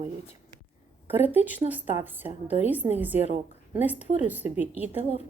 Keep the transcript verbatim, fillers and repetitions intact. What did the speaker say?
Критично стався до різних зірок, не створюй собі ідолів.